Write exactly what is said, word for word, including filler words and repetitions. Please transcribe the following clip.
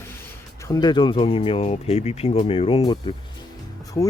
천대전성이며 베이비 핑거며 이런 것들 소위.